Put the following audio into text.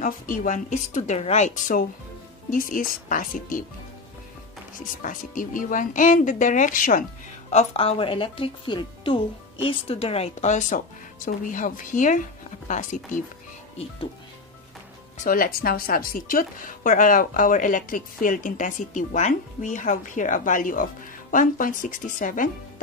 Of E1 is to the right. So this is positive. This is positive E1, and the direction of our electric field 2 is to the right also. So we have here a positive E2. So let's now substitute for our electric field intensity 1. We have here a value of 1.67.